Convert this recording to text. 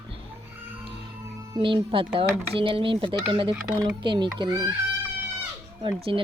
মিম পাতা, অরিজিনাল মিম পাতা, এটার মধ্যে কোনো কেমিক্যাল নেই, অরিজিনাল।